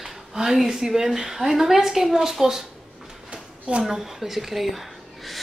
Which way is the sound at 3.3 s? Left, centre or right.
Right.